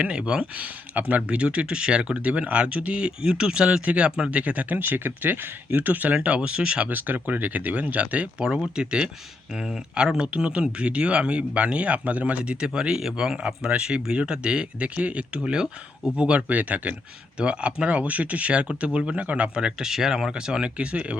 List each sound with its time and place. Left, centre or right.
0.0 s speech: right
0.9 s speech: right
4.8 s speech: right
6.2 s speech: right
6.9 s speech: right
8.4 s speech: centre
15.4 s speech: centre